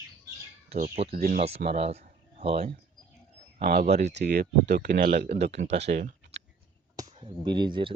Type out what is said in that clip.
তো প্রতিদিন মাছ মারা হয়। আমার বাড়ি থেকে দক্ষিণ এলাকা, দক্ষিণ পাশে ব্রিজের।